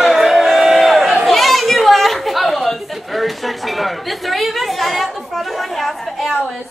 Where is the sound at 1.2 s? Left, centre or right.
Centre.